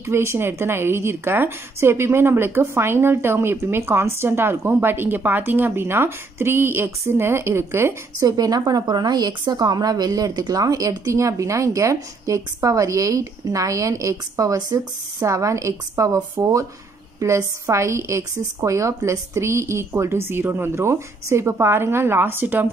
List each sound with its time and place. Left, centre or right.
0.0 s a woman's voice: right
8.2 s a woman's voice: right